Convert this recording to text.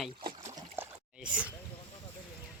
Guys.